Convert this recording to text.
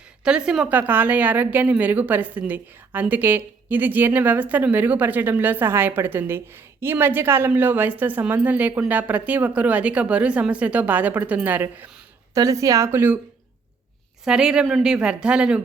తులసి మొక్క కాలేయ ఆరోగ్యాన్ని మెరుగుపరుస్తుంది. అందుకే ఇది జీర్ణ వ్యవస్థను మెరుగుపరచడంలో సహాయపడుతుంది. ఈ మధ్యకాలంలో వయసుతో సంబంధం లేకుండా ప్రతి ఒక్కరూ అధిక బరువు సమస్యతో బాధపడుతున్నారు. తులసి ఆకులు శరీరం నుండి వ్యర్థాలను